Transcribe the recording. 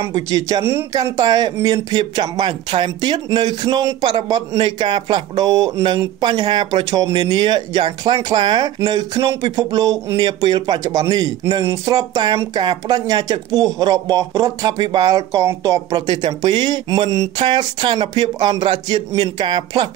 ម្ពុជាចិនកាន់តែមានភាពចាំបាច់ថែមទៀតនៅក្នុងបរិបទនៃការផ្លាស់ប្ដូរនិងបញ្ហាប្រឈមនានាយ៉ាងខ្លាំងក្លានៅក្នុងពិភពលោកនាពេលបច្ចុប្បន្ននេះ និងស្របតាមការប្តេជ្ញាចិត្តខ្ពស់របស់រដ្ឋាភិបាលកងទ័ពប្រទេសទាំងពីរ មិនថាស្ថានភាពអន្តរជាតិមានការផ្លាស់